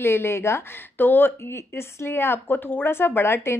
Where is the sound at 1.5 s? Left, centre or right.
Left.